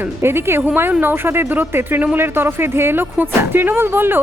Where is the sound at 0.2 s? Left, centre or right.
Right.